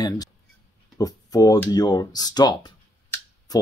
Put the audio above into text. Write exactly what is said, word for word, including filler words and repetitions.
Before your stop.